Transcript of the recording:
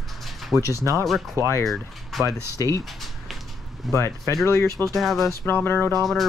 which is not required by the state, but federally you're supposed to have a speedometer and odometer.